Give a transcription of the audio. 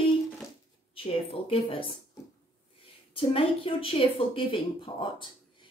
Cheerful givers. To make your cheerful giving pot,